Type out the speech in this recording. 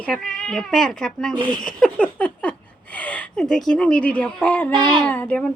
ครับ เดี๋ยวแป๊ดครับ นั่งดีๆ ครับ เธอคิดนั่งดีๆ เดี๋ยวแป๊ดนะ เดี๋ยวมัน